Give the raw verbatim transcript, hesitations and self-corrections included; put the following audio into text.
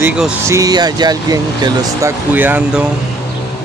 Digo, sí hay alguien que lo está cuidando.